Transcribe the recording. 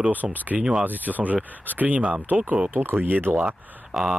Otvoril som skriňu a zistil som, že v skrini mám toľko, toľko jedla a